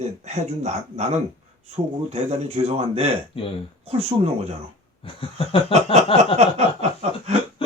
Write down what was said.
해준 나는 속으로 대단히 죄송한데 예. 할 수 없는 거잖아.